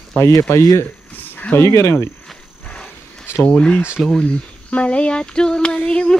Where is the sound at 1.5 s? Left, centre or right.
Left.